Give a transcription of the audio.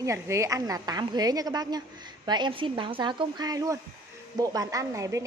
Nhật ghế ăn là 8 ghế nha các bác nhá. Và em xin báo giá công khai luôn. Bộ bàn ăn này bên